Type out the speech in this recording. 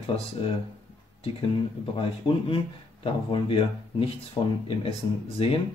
Etwas dicken Bereich unten. Da wollen wir nichts von im Essen sehen.